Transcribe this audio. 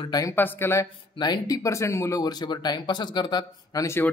Timepass केलाय. 90% मुलं वर्षभर टाइमपासच करतात आणि शेवट.